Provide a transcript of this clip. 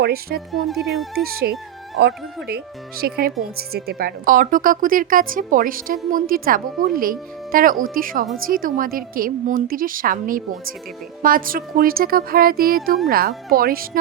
পরেশনাথ মন্দিরের উদ্দেশ্যে অটো ধরে সেখানে পৌঁছে যেতে পারো। অটো কাকুদের কাছে পরেশনাথ মন্দির যাবো বললেই তারা অতি সহজেই তোমাদেরকে মন্দিরের সামনেই পৌঁছে দেবে। মাত্র 20 টাকা ভাড়া দিয়ে তোমরা পরেশনাথ